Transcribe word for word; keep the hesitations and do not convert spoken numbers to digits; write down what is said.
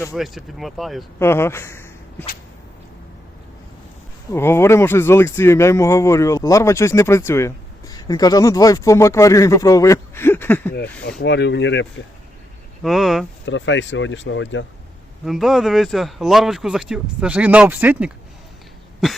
Ближче підмотаєш. Ага. Говоримо щось з Олексієм, я йому говорю, ларва щось не працює. Він каже, а ну давай в твоєму акваріумі попробуємо. Е, акваріумні рибки. Ага. Трофей сьогоднішнього дня. Ну да, дивися, ларвочку захотів. Це ж і на офсетник.